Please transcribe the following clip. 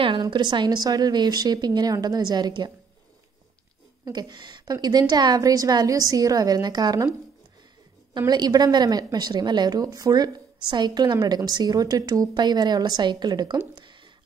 നമുക്കൊരു sinusoidal wave shape ഇങ്ങനെ ഉണ്ടെന്ന് വിചാരിക്കുക. ഓക്കെ, അപ്പം ഇതിന്റെ ആവറേജ് വാല്യൂ 0 ആണ് വരുന്നത്. കാരണം നമ്മൾ ഇവിടം വരെ മെഷർ ചെയ്യും അല്ലേ, ഒരു ഫുൾ സൈക്കിൾ നമ്മൾ എടുക്കും, 0 to 2 pi വരെയുള്ള സൈക്കിൾ എടുക്കും.